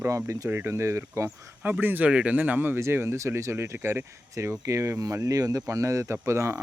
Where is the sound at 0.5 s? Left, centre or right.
Right.